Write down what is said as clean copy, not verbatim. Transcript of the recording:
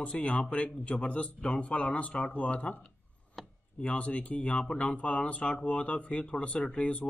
से यहाँ पर एक ज़बरदस्त डाउनफॉल आना स्टार्ट हुआ था। यहाँ से देखिए यहाँ पर डाउनफॉल आना स्टार्ट हुआ था, फिर थोड़ा सा रिट्रेस हुआ।